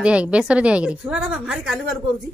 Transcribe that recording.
ଦିଆ ହେଇକି ବେସର ଦିଆ ହେଇକିରି। ଛୁଆଟା ବା ଭାରି କାଲୁ ବାଲୁ କରୁଛି।